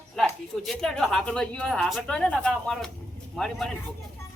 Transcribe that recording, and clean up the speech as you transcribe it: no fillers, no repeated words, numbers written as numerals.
લા કિશુ જેટલા જો હાકડવા ગયો, હાકડતો ને નકા મારો મારી મારી.